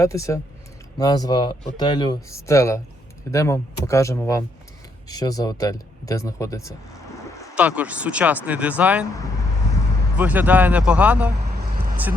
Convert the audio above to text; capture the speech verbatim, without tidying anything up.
Назва отелю Стела. Йдемо, покажемо вам, що за отель, де знаходиться. Також сучасний дизайн. Виглядає непогано.